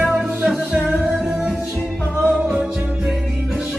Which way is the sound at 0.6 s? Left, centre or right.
Centre.